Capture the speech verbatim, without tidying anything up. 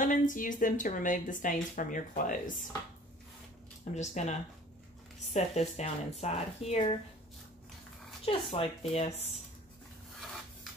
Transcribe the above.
Lemons, use them to remove the stains from your clothes. I'm just gonna set this down inside here, just like this.